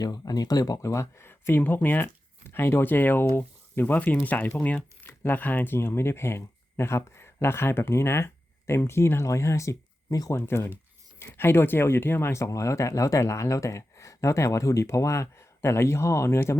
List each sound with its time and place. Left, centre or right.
0.0 s speech: left
10.3 s speech: left
12.3 s speech: left